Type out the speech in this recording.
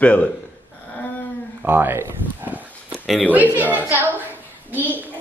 Spell it. All right. Anyways, guys. We finna go get.